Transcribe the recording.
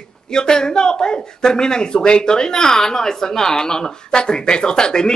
Y ustedes no, pues, terminan en su Gatorade. No, no, eso no, no, no. Da tristeza, o sea, de mí.